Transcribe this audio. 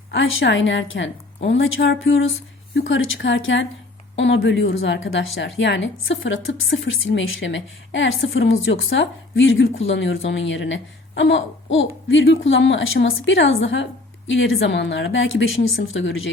Aşağı inerken 10'la çarpıyoruz. Yukarı çıkarken 10'a bölüyoruz arkadaşlar. Yani 0 atıp 0 silme işlemi. Eğer sıfırımız yoksa virgül kullanıyoruz onun yerine. Ama o virgül kullanma aşaması biraz daha ileri zamanlarda. Belki 5. sınıfta göreceksiniz.